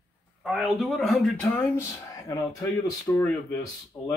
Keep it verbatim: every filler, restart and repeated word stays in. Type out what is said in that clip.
I'll do it a hundred times, and I'll tell you the story of this.